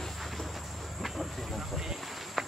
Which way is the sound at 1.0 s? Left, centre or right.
Centre.